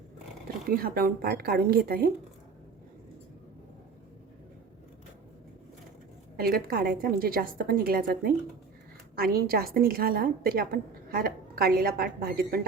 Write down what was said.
तर मी हा brown part काढून घेत आहे. अलगद काढायचा, म्हणजे जास्त पण निघाला जात नाही आणि जास्त निघाला तरी आपण हा काढलेला पार्ट भाजीत पण.